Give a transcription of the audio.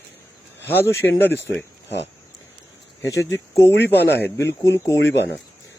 हा जो शेंडा दिसतोय, हा ह्याच्यात जी कोवळी पानं आहेत, बिलकुल कोवळी पानं.